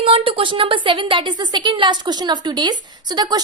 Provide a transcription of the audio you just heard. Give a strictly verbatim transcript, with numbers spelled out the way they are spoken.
On to question number seven, that is the second last question of today's. So the question